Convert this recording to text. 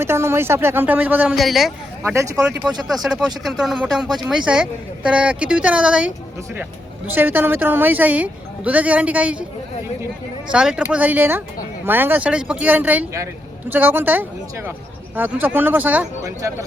मित्रांनो, म्हैस आपल्या कामठा म्हैस बाजारामध्ये आलेली आहे. अडलची क्वालिटी पाहू शकता, सड पाहू शकता मित्रांनो, मोठ्या मापाची म्हैस आहे. तर किती विताना दादा ही? दुसऱ्या. दुसऱ्या विताना मित्रांनो म्हैस आहे ही. दुधाची गॅरंटी काय हिची? 6 लिटर पण झालेली आहे ना? मायांगा सड्याची पक्की गॅरंटी राहील. तुमचं गाव कोणतं आहे? हा, तुमचा फोन नंबर सांगा. 75.